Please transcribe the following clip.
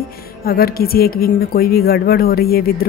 अगर किसी एक विंग में कोई भी गड़बड़ हो रही है, विद्रोह।